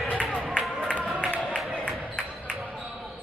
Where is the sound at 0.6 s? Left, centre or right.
Left.